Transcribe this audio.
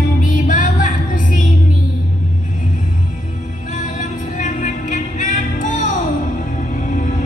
Dibawa ke sini. Tolong selamatkan aku.